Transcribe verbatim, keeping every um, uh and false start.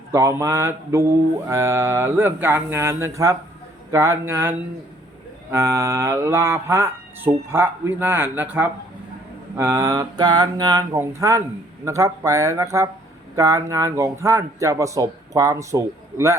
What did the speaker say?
ต่อมาดูเอ่อเรื่องการงานนะครับ การงาน อ่าลาภะสุภวินาศนะครับ อ่าการงานของท่านนะครับแปลนะครับ การงานของท่านจะประสบความสุขและ